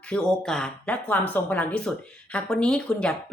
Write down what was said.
คือโอกาสและความทรงพลังที่สุด หากวันนี้คุณอยาก